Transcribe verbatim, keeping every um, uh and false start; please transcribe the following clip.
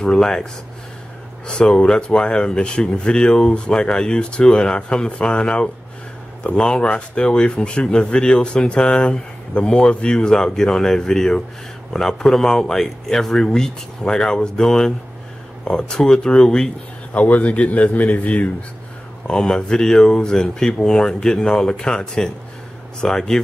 Relax. So that's why I haven't been shooting videos like I used to, and I come to find out the longer I stay away from shooting a video sometime, the more views I'll get on that video. When I put them out like every week, like I was doing, or two or three a week, I wasn't getting as many views on my videos, and people weren't getting all the content. So I give